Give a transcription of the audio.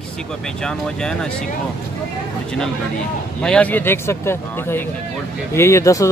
किसी को पहचान हो जाए ना, इसी को ओरिजिनल घड़ी है। भाई आप ये देख सकते हैं, दिखाइए। ये 10,000।